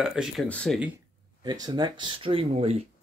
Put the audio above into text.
As you can see, it's an extremely